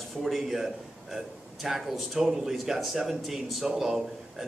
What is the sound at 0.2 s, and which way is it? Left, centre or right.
A man's voice, centre.